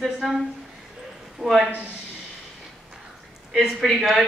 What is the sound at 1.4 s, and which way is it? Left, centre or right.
Speech, centre.